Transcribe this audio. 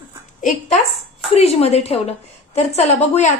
1 तास फ्रीजमध्ये ठेवलं. तर चला बघूया.